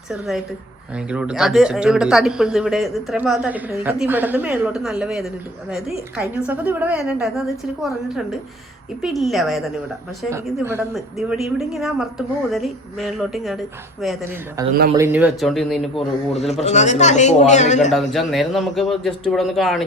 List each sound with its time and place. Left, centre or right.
0.1 s speech: centre
14.6 s speech: centre
16.5 s a man's voice: left
17.9 s speech: centre